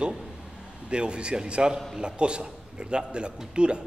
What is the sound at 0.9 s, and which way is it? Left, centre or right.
Speech, right.